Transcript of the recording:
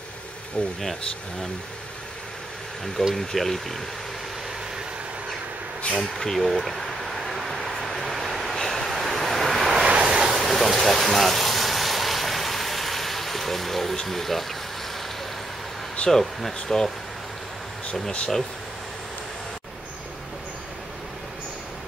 Oh yes, I'm going Jellybean. It's on pre-order. I've gone tech mad. But then you always knew that. So, next stop, somewhere south.